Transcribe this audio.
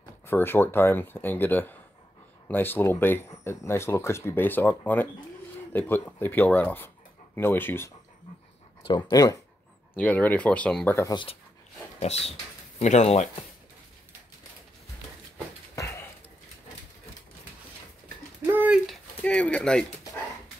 For a short time and get a nice little crispy base on it, they peel right off. No issues. So anyway, you guys are ready for some breakfast? Yes. Let me turn on the light. Night! Yay, we got night.